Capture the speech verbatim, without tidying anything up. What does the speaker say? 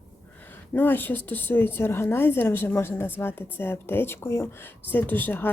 Ну, а що стосується органайзера, вже можна назвати це аптечкою. Все дуже гарно.